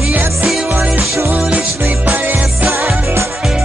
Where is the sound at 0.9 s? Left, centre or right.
Centre.